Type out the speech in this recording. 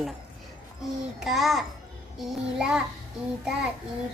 ఈక, ఈల, ఈత.